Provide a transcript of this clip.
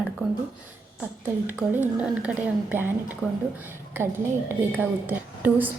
ಮಾಡ್ಕೊಂಡು ಪಕ್ಕದಲ್ಲಿ ಇಟ್ಕೊಳ್ಳಿ. ಇನ್ನೊಂದು ಕಡೆ ಒಂದು ಪ್ಯಾನ್ ಇಟ್ಕೊಂಡು ಕಡಲೆ ಹಿಟ್ಟು ಬೇಕಾಗುತ್ತೆ. 2.